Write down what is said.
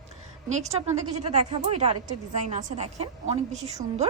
Next আপনাদেরকে যেটা দেখাবো, এটা আরেকটা ডিজাইন আছে, দেখেন অনেক বেশি সুন্দর।